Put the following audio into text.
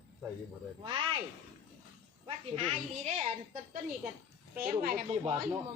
ใส่อยู่บ่ได้ ว้ายว่าสิหาอีหลีเด้อันต้นนี้ก็แปลงไว้ให้บ่กี่บาทเนาะ